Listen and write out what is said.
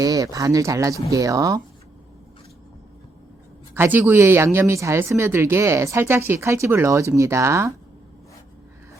반을 잘라줄게요. 가지구이에 양념이 잘 스며들게 살짝씩 칼집을 넣어줍니다.